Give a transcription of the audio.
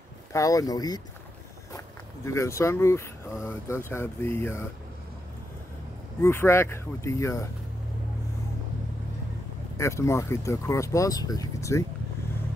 Power, no heat. You do got a sunroof. It does have the roof rack with the aftermarket crossbars, as you can see.